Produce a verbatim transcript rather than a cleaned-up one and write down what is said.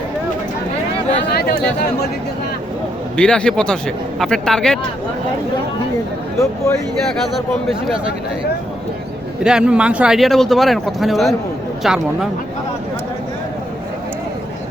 বিরাশি পঁচাশি। আপনার টার্গেট? নব্বই, এক হাজার কম বেশি বেচা কিনা। এটা এমনি মাংস আইডিয়াটা বলতে পারেন কতখানি হবে? চার মণ না?